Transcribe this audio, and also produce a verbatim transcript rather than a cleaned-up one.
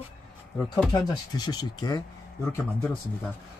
이렇게 커피 한 잔씩 드실 수 있게 이렇게 만들었습니다.